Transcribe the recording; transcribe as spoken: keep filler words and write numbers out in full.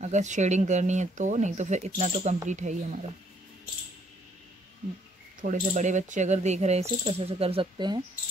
अगर शेडिंग करनी है तो, नहीं तो फिर इतना तो कंप्लीट है ही हमारा। थोड़े से बड़े बच्चे अगर देख रहे हैं इसे तो ऐसे कर सकते हैं।